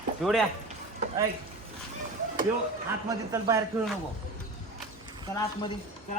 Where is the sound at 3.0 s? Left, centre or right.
Centre.